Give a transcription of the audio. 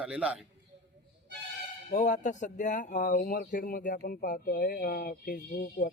आलेलं आहे. भाऊ, आता सध्या उमरखेडमध्ये आपण पाहतोय फेसबुक.